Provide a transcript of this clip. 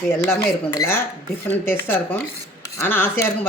எல்லாமே இருக்கும். இதில் டிஃப்ரெண்ட் டேஸ்ட்டாக இருக்கும். ஆனால் ஆசையாக இருக்கும்.